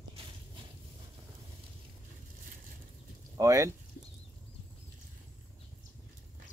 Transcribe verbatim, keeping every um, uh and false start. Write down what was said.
Oil.